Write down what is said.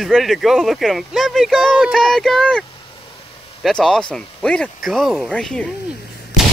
He's ready to go. Look at him. Let me go, tiger. That's awesome. Way to go, right here. Thanks.